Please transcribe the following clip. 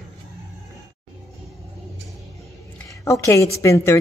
Okay, it's been 30